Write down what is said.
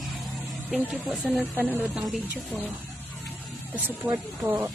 Thank you po sa panonood ng video ko. Pa-support po.